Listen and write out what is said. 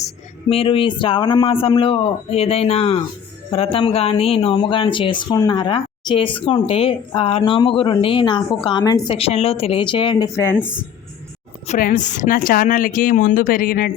మీరు ఈ శ్రావణ మాసంలో ఏదైనా వ్రతం కానీ నోము కానీ చేసుకున్నారా? చేసుకుంటే ఆ నోము గురుండి నాకు కామెంట్ సెక్షన్లో తెలియచేయండి ఫ్రెండ్స్. ఫ్రెండ్స్, నా ఛానల్కి ముందు పెరిగినట్టు.